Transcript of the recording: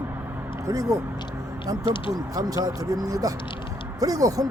그리고 남편분 감사드립니다. 그리고.